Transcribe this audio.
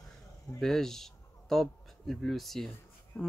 Beige، taupe، ال bleu ciel.